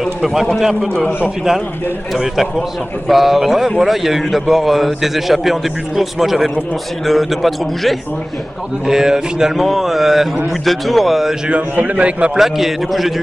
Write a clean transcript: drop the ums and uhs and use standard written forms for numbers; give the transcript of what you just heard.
Tu peux me raconter un peu ton final, ta course? Bah ouais, voilà, il y a eu d'abord des échappées en début de course. Moi, j'avais pour consigne de ne pas trop bouger. Et finalement, au bout de deux tours, j'ai eu un problème avec ma plaque et du coup, j'ai dû